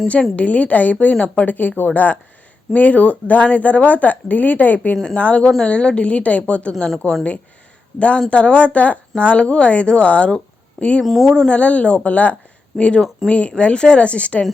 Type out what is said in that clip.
Pension delete అయిపోయినప్పటికీ కూడా మీరు దాని తర్వాత డిలీట్ అయిపోయింది, నాలుగో నెలలో డిలీట్ అయిపోతుంది అనుకోండి. దాని తర్వాత 4, 5, 6 ఈ 3 నెలల లోపల మీరు మీ వెల్ఫేర్ అసిస్టెంట్.